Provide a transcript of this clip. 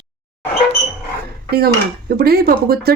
ఇదిగమ్మా ఇప్పుడు ఈ పప్పు గుత్తి.